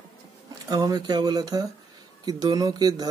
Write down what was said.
अब हमें क्या बोला था कि दोनों के।